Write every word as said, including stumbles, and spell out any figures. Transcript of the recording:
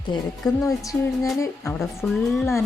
തിരക്കെന്ന് വെച്ച് കഴിഞ്ഞാൽ അവിടെ ഫുൾ.